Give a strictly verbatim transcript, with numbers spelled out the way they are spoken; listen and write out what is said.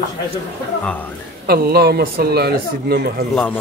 آه. اللهم صل على سيدنا محمد. اللهم.